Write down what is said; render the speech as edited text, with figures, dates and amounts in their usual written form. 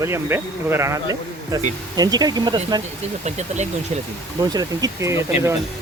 आंबे हे बघा रानातले. तर यांची काय किंमत असणार? 75ला एक, 200ला तीन. 200ला तीन. किती?